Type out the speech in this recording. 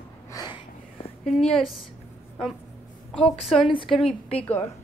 And yes, Hulk's son is gonna be bigger.